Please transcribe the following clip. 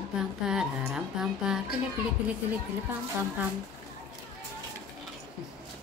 Pam pararam pam pa kli kli kli kli kli pam pam pam.